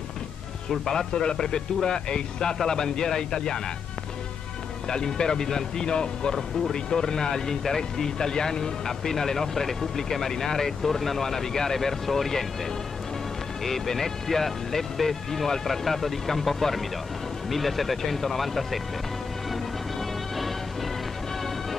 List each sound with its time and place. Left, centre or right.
0.7 s speech: centre
4.8 s speech: left
13.7 s speech: centre
19.5 s music: centre